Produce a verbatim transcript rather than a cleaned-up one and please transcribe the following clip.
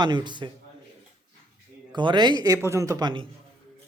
পানি উঠছে, ঘরেই এ পর্যন্ত পানি।